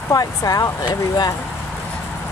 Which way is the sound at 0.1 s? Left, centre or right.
Left.